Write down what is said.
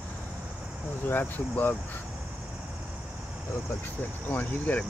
Those are actually bugs. They look like sticks. Oh, and he's got a